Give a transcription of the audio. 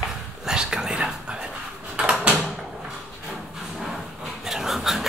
La escalera, a ver. Míralo.